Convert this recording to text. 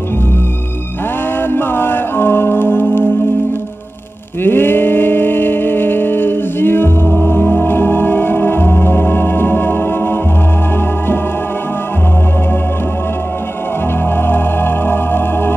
And my own is you.